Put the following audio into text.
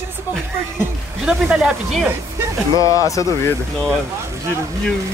Esse bagulho de perto de mim. Ajuda a pintar ali rapidinho. Nossa, eu duvido. Nossa, gira.